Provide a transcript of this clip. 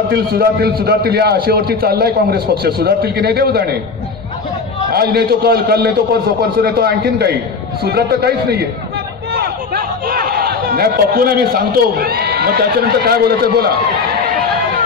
सुधारतील, सुधारतील, सुधारतील या आशेवरती चाललाय काँग्रेस पक्ष. सुधारतील की नाही देव जाणे. आज नाही तो कल, कल नाही तो परसो, परसो नाही तो आणखीन काही. सुधारत तर काहीच नाहीये. नाही पप्पू, नाही, मी सांगतो, मग त्याच्यानंतर काय बोलायचं बोला.